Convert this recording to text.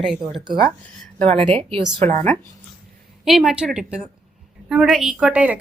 ചെയ്ത് കൊടുക്കുക. അത് വളരെ യൂസ്ഫുള്ളാണ്. ഇനി മറ്റൊരു ടിപ്പ്, നമ്മുടെ ഈക്കോട്ടയിലൊക്കെ